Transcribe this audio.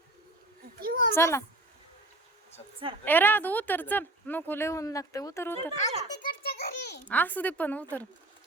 चला. ए राधू, उतर, चल. नको, लय ऊन लागतंय. उतर उतर. तिकडच्या घरी. असू दे पण उतर.